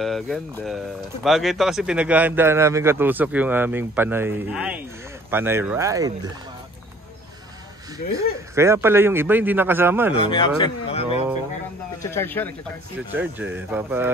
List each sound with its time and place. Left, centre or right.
0.0 s speech: centre
8.5 s speech: centre
10.1 s speech: centre
12.0 s speech: centre
13.1 s speech: centre